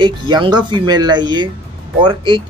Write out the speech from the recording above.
एक younger female लाइए और एक